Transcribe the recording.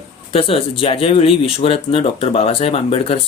तसंच ज्या ज्यावेळी विश्वरत्न डॉक्टर बाबासाहेब आंबेडकर.